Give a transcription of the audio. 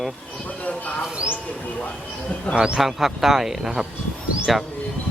ทางภาคใต้นะครับ จาก